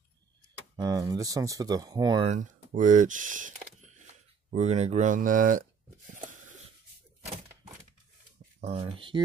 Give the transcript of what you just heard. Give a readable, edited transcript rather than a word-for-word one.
This one's for the horn, which we're gonna ground that on here.